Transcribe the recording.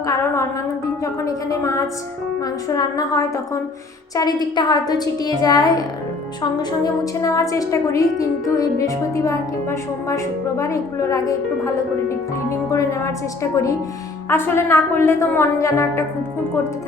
কারণ অন্যান্য দিন যখন এখানে মাছ মাংস রান্না হয় তখন চারিদিকটা হয়তো ছিটিয়ে যায়, সঙ্গে সঙ্গে মুছে নেওয়ার চেষ্টা করি, কিন্তু এই বৃহস্পতিবার কিংবা সোমবার শুক্রবার এগুলোর আগে একটু ভালো করে ডিপ ক্লিনিং করে নেওয়ার চেষ্টা করি। আসলে না করলে তো মন যেন একটা খুঁতখুঁত করতে থাকে।